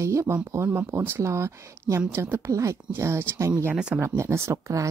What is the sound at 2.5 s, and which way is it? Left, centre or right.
Speech, right.